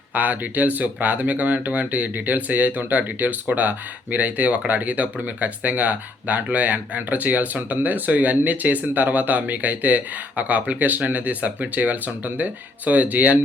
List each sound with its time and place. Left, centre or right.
0.1 s speech: right